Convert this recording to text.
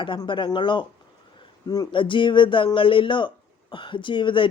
ആഡംബരങ്ങളോ ജീവിതങ്ങളിലോ ജീവിത.